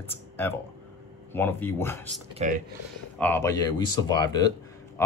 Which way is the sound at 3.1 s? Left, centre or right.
Centre.